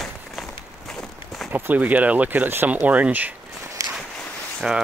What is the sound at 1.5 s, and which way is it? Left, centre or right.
Speech, right.